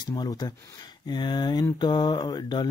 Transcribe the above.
इस्तेमाल होता है। इनका डालने।